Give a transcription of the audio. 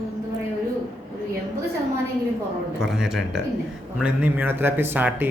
എന്താ പറയുക, ഒരു 80% കുറവുണ്ട്. കുറഞ്ഞിട്ടുണ്ട്. പിന്നെ നമ്മൾ ഇന്ന് ഇമ്മ്യൂണോതെറാപ്പി സ്റ്റാർട്ട്.